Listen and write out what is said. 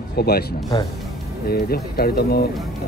小林なんです。はい。で、2人とも。